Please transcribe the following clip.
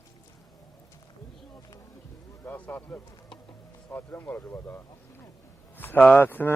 Daha saatler mi var acaba daha? Saatine.